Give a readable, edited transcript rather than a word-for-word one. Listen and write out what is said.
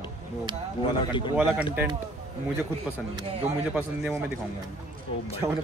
वो वाला कंटेंट मुझे खुद पसंद नहीं है, जो मुझे पसंद नहीं है वो मैं दिखाऊंगा नहीं। क्या उन्हें।